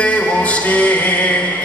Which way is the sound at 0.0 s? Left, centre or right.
Left.